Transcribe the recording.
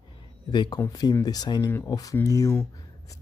They confirmed the signing of new